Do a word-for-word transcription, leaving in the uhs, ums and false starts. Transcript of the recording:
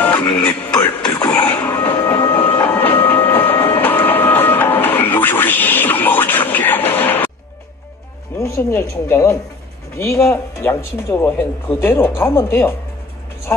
금리빨 빼고 모조리 씹어먹어줄게. 윤석열 총장은 네가 양심적으로 한 그대로 가면 돼요.